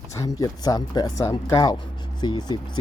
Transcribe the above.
37 38 39 40.